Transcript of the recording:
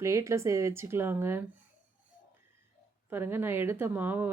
பிளேட்டில் வச்சுக்கலாங்க. பாருங்கள், நான் எடுத்த மாவை.